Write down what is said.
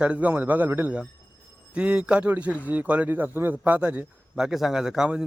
चाळीसगावमध्ये बघायला भेटेल का ती काठेवाडी शेळीची क्वालिटी. आता तुम्ही पाहताचे, बाकी सांगायचं कामच.